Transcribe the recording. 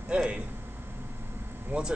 A, once I